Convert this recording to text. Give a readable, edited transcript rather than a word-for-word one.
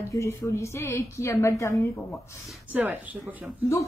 Que j'ai fait au lycée et qui a mal terminé pour moi. C'est vrai, je te confirme. Donc.